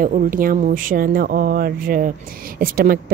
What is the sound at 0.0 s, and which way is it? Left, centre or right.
A woman's voice, right.